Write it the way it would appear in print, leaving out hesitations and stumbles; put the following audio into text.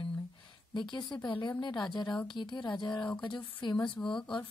में। देखिए, इससे पहले हमने राजा राव किए थे। राजा राव का जो फेमस वर्क और